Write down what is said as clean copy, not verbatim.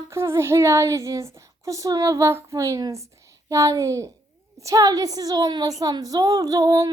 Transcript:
Hakkınızı helal ediniz. Kusuruma bakmayınız. Yani çaresiz olmasam zor da.